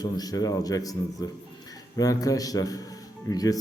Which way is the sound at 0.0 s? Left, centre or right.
Centre.